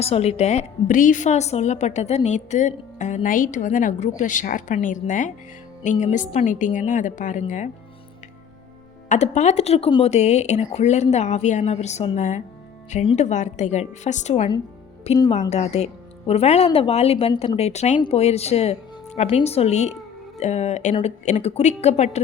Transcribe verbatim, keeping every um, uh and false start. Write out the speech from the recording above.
சொல்லிட்டேன். ப்ரீஃபாக சொல்லப்பட்டதை நேற்று நைட் வந்து நான் குரூப்பில் ஷேர் பண்ணியிருந்தேன். நீங்கள் மிஸ் பண்ணிட்டீங்கன்னா அதை பாருங்கள். அதை பார்த்துட்டு இருக்கும்போதே எனக்குள்ளேருந்த ஆவியானவர் சொன்ன ரெண்டு வார்த்தைகள். ஃபஸ்ட் ஒன், பின் வாங்காதே. ஒருவேளை அந்த வாலிபன் தன்னுடைய ட்ரெயின் போயிருச்சு அப்படின்னு சொல்லி என்னோட எனக்கு குறிக்கப்பட்டு.